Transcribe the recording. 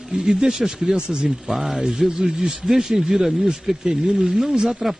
E deixe as crianças em paz. Jesus diz: deixem vir a mim os pequeninos, não os atrapalhem.